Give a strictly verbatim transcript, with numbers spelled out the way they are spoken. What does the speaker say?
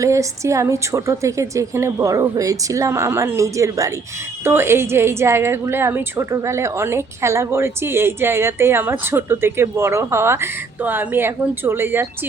চলে এসেছি আমি ছোট থেকে যেখানে বড় হয়েছিলাম, আমার নিজের বাড়ি। তো এই যে এই জায়গাগুলো আমি ছোটোবেলায় অনেক খেলা করেছি, এই জায়গাতেই আমার ছোট থেকে বড় হওয়া। তো আমি এখন চলে যাচ্ছি।